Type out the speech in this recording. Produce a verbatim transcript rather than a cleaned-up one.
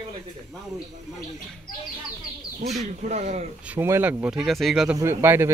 সময় লাগবো, ঠিক আছে, এগুলা তো বাইরে।